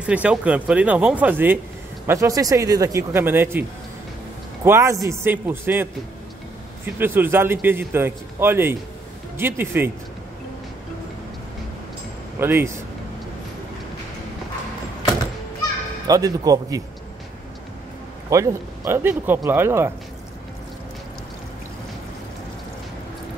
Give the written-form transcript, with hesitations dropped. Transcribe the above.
Diferenciar o câmbio. Falei, não, vamos fazer. Mas para vocês saírem daqui com a caminhonete quase 100%, filtro pressurizado, limpeza de tanque. Olha aí, dito e feito. Olha isso. Olha dentro do copo aqui. Olha dentro do copo lá, olha lá.